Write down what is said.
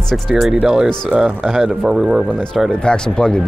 $60 or $80 ahead of where we were when they started. PAX Unplugged